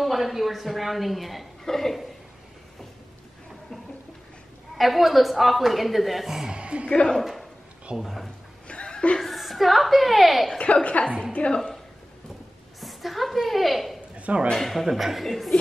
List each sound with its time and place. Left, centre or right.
0.0 s speech: centre
4.7 s speech: centre
6.5 s a woman's voice: right
8.0 s speech: centre
8.6 s chuckle: left
9.2 s a woman's voice: centre
10.6 s a woman's voice: left
12.8 s a sound: centre
14.1 s a sound: right
14.5 s speech: centre